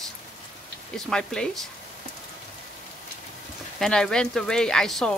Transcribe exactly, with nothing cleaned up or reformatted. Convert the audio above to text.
Is my place. When I went away, I saw.